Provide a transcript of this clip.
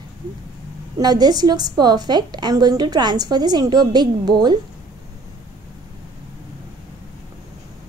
Now this looks perfect. I'm going to transfer this into a big bowl.